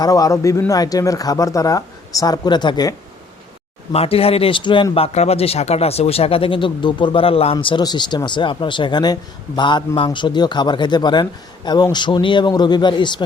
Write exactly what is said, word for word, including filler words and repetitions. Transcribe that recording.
আরও আরও বিভিন্ন আইটেমের খাবার তারা সার্ভ করে থাকে। মাটির হাড়ি রেস্টুরেন্ট বাখরাবাদ যে শাখাটা আছে, ওই শাখাতে কিন্তু দুপুরবেলা লাঞ্চেরও সিস্টেম আছে। আপনারা সেখানে ভাত, মাংস দিয়েও খাবার খেতে পারেন এবং শনি এবং রবিবার।